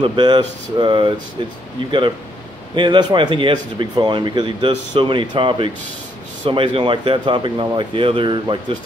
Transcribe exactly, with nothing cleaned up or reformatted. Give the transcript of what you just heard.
The best. Uh, it's it's you've got to. Yeah, that's why I think he has such a big following, because he does so many topics. Somebody's gonna like that topic, not like the other. Like this.